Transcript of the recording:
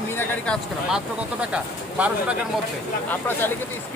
মিনাকারি কাজ করা, মাত্র কত টাকা? 1200 টাকার মধ্যে। আপনারা চাইলে কিন্তু।